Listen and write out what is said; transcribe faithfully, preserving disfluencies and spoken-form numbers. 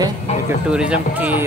जो कि टूरिज़्म की।